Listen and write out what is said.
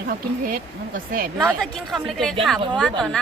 เขากินเผ็ดมันก็แซ่บอยู่ เราจะกินคำเล็กๆค่ะ เพราะว่าต่อหน้า